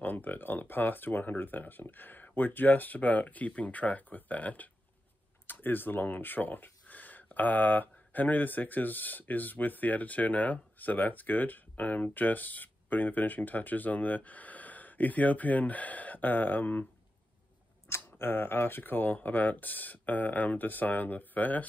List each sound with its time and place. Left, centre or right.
0.0 s speech: left
5.5 s speech: left
17.8 s speech: left